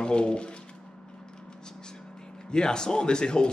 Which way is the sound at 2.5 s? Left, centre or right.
Centre.